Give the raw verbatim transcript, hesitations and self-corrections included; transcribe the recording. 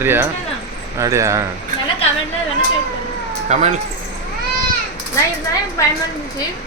சரியா? அப்படியா? வேணா கமெண்ட்ல வேணா கேட்டு. கமெண்ட். நான் இதுதான் எனக்கு பயமா இருந்துச்சு.